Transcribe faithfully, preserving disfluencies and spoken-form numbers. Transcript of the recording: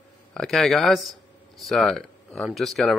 Okay guys, so I'm just going to